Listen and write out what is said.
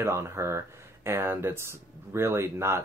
On her, and it's really not